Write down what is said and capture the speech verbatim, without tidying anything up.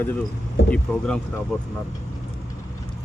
ప్రజలు ఈ ప్రోగ్రాంకి రాబోతున్నారు.